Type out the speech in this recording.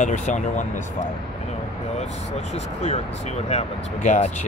Another cylinder one misfire. You know, let's just clear it and see what happens. Gotcha.